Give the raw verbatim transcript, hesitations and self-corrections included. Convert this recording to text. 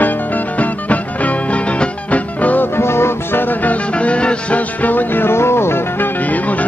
Όπα ο ψαργάς μέσα στο νερό.